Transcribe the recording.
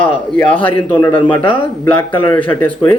ఈ ఆహార్యంతో ఉన్నాడు అనమాట, black colour shirt వేసుకొని.